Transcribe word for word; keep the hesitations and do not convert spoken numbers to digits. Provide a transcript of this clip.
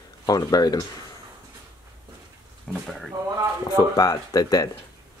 I want to bury them. I'm gonna bury them. I feel bad, they're dead.